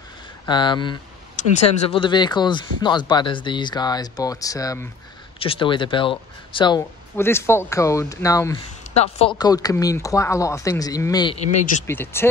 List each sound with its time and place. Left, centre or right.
0.5 s speech: centre
8.9 s speech: left
11.8 s speech: centre